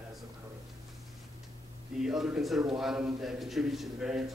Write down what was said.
As of current. The other considerable item that contributes to the variance